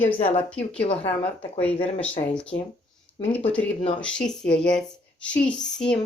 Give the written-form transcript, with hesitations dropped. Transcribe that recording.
Я взяла пів кілограма такої вермишельки. Мені потрібно 6 яєць, 6-7.